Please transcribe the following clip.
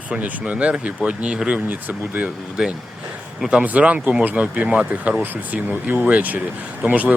Сонячну енергію по 1 гривні це буде в день. Ну там зранку можна впіймати хорошу ціну і ввечері. То можливо.